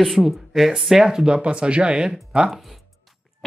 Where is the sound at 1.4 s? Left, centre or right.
Right.